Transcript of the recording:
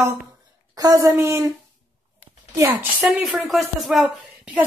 Because, I mean, yeah, just send me a friend request as well, because